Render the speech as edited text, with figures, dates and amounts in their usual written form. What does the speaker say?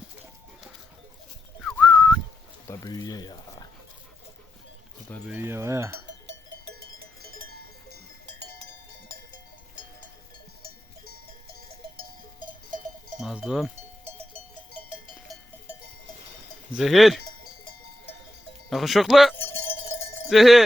Bu da büyüyor ya. Bu da büyüyor he. Mazlum. Zehir. Yakışıklı. Zehir.